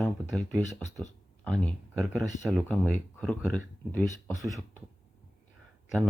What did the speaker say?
बद्दल द्वेष असतोच आणि कर्क राशीच्या लोकांमध्ये खरोखरच द्वेष असू शकतो. त्यांना.